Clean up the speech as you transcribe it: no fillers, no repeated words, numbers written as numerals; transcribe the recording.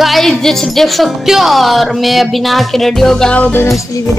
Guys जैसे देख सकते हो, और मैं अभी नहा के रेडी हो गया हूँ।